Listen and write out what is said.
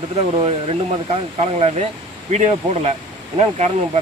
கிட்டத்தட்ட ஒரு 2 மாத காலங்களாகவே வீடியோவே போடலை. என்னென்னு காரணம்.